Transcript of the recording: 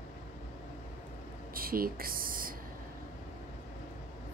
Cheeks.